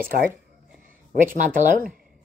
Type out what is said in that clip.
Card. Rich Montalone.